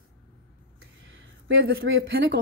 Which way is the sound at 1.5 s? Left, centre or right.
Right.